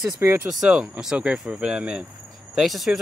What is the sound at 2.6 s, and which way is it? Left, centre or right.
Speech, centre.